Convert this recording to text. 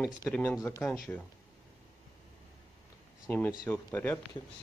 Эксперимент заканчиваю. С ними все в порядке.